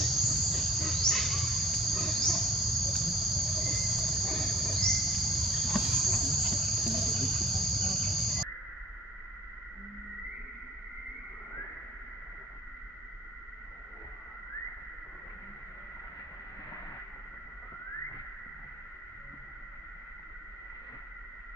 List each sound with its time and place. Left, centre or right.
0.0 s cricket: centre